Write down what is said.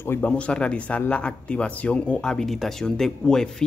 Hoy vamos a realizar la activación o habilitación de UEFI.